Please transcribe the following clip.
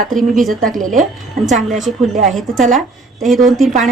रात्री मी भिजत टाकलेले आणि चांगले असे फुलले आहेत. तर चला, तर हे 2-3 पाण्या.